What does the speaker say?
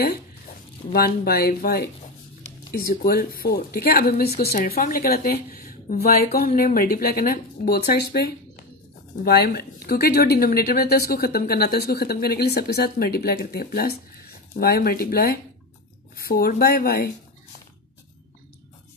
है 1 by y is equal 4। ठीक है, अब हम इसको स्टैंडर्ड फॉर्म लेकर आते हैं। Y को हमने मल्टीप्लाई करना है बोथ साइड्स पे, y क्योंकि जो डिनोमिनेटर में होता है उसको खत्म करना था, उसको खत्म करने के लिए सबके साथ मल्टीप्लाई करते हैं, plus y multiply 4 by y।